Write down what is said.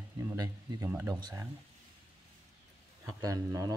Nhưng mà đây như kiểu mạ đồng sáng, hoặc là nó.